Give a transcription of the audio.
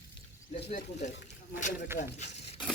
ప్లేస్లు ఎక్కువ ఉంటాయి మధ్యలో పెట్టడానికి.